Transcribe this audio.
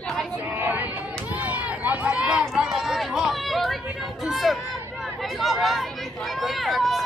2-7.